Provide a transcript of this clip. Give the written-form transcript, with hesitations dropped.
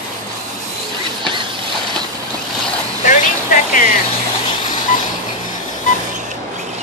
30 seconds.